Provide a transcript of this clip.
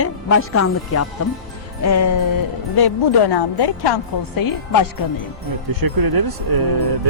Başkanlık yaptım. Ve bu dönemde Kent Konseyi Başkanıyım. Evet, teşekkür ederiz.